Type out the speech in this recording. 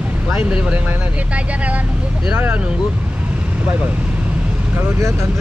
Lain daripada yang lain-lain ya. Kita aja rela nunggu. Kita rela nunggu. Coba, Bang. Kalau dilihat.